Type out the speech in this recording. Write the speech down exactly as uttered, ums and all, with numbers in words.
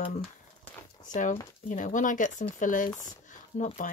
So, you know, when I get some fillers, I'm not buying.